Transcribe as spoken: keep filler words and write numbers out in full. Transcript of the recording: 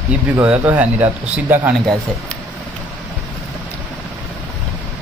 ये भिगोया तो है नहीं रात को, सीधा खाने का ऐसे।